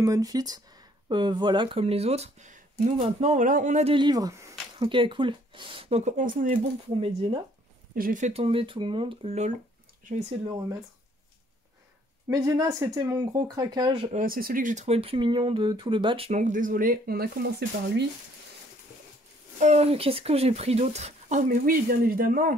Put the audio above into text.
Lemon Fit, voilà, comme les autres. Nous maintenant, voilà, on a des livres. Ok, cool. Donc on est bon pour Mediena. J'ai fait tomber tout le monde, lol. Je vais essayer de le remettre. Mediena, c'était mon gros craquage. C'est celui que j'ai trouvé le plus mignon de tout le batch, donc désolé, on a commencé par lui. Oh, qu'est-ce que j'ai pris d'autre? Oh, mais oui, bien évidemment.